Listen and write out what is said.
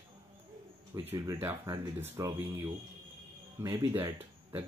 which will be definitely disturbing you. Maybe that the